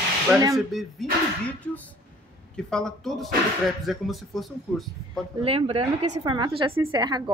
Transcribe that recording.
Vai receber 20 vídeos que fala tudo sobre crepes, é como se fosse um curso. Pode falar. Lembrando que esse formato já se encerra agora.